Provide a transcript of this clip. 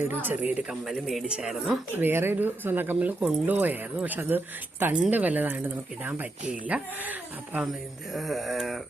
ഒരു ചെറിയൊരു കമ്മൽ മേടിച്ചായിരുന്നു. വേറെ ഒരു സ്വർണ്ണക്കമ്മൽ കൊണ്ടുപോയായിരുന്നു. പക്ഷെ അത് തണ്ട് വലുതായിട്ട് നമുക്ക് ഇടാൻ പറ്റിയില്ല. അപ്പം ഇത്.